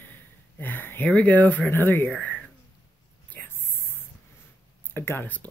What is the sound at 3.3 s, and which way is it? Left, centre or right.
Whispering, left.